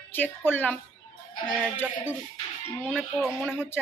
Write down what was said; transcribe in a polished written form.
Check করলাম, যতদূর মনে হচ্ছে।